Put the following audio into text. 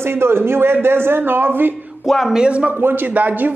Em 2019, com a mesma quantidade de